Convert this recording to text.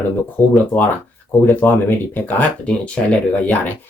လိုမျိုး ခိုးပြီးတော့သွားတာ။ ခိုးပြီးတော့သွားမယ် ဒီဘက်က သတင်းအချက်အလက်တွေက ရတယ်။